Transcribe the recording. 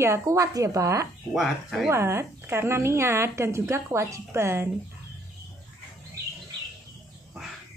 Ya kuat ya, Pak. Kuat saya. Kuat karena niat dan juga kewajiban. Wah.